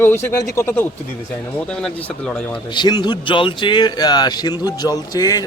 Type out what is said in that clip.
অভিষেক ব্যানার্জি কথা তো উত্তর দিতে চাই না, মমতা ব্যানার্জির সাথে লড়াই আমাদের। সিন্ধুর জল চেয়ে।